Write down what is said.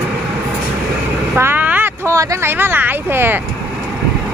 ป้าด ท่อจังไหนมาหลายแท้